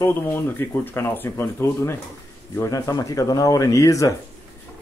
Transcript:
Todo mundo que curte o canal Simplão de Tudo, né? E hoje nós estamos aqui com a dona Aureniza.